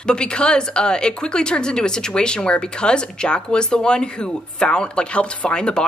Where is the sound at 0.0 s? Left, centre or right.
Centre.